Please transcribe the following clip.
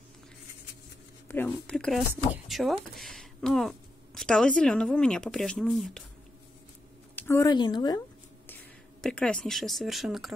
Прям прекрасный чувак. Но фтало-зеленого у меня по-прежнему нету. Ауралиновая. Прекраснейшая совершенно.